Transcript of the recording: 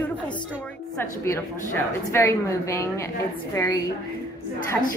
Beautiful story. Such a beautiful show. It's very moving. It's very touching.